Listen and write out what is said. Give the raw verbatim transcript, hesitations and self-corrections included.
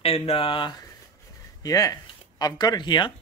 And uh, yeah, I've got it here.